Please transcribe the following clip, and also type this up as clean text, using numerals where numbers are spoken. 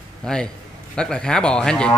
Đây, rất là khá bò hả anh chị.